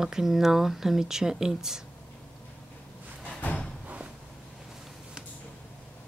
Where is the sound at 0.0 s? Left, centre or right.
Centre.